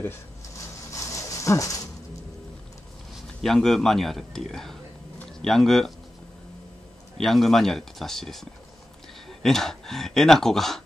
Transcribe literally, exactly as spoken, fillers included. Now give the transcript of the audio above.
です。ヤングマニュアルっていう、ヤング、ヤングマニュアルって雑誌ですね。えな、えなこが。